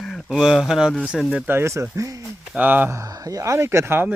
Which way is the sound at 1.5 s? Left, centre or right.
Right.